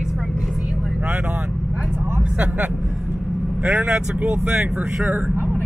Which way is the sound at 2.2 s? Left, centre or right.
Right.